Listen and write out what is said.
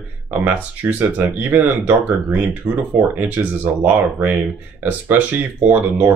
Massachusetts, and even in darker green, 2 to 4 inches is a lot of rain, especially for the North.